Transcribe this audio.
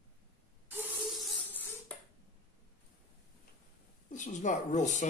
This is not real